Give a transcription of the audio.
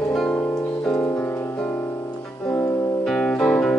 (no speech)